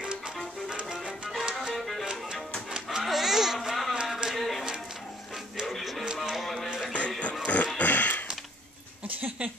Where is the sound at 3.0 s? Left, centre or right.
Centre.